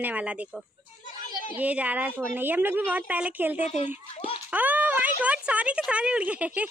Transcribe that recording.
वाला देखो ये जा रहा है फोड़ने। ये हम लोग भी बहुत पहले खेलते थे। ओह my God, सारे के सारे उड़ गए।